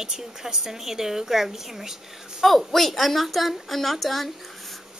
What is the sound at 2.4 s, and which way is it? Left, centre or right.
A woman's voice, centre.